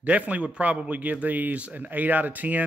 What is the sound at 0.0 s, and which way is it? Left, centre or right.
Speech, right.